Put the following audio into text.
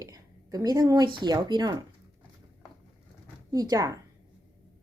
ก็มีทั้งหน่วยเขียวพี่น้อง นี่จ้ะ